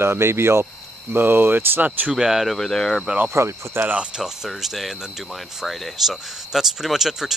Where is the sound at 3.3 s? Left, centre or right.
Right.